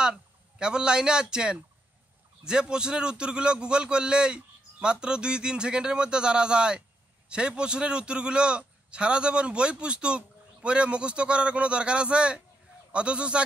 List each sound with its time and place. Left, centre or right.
0.0 s a man's voice: centre